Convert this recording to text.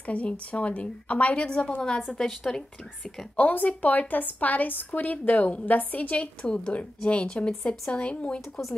Gente, olhem. A maioria dos abandonados é da editora Intrínseca. 11 Portas para a Escuridão, da CJ Tudor. Gente, eu me decepcionei muito com os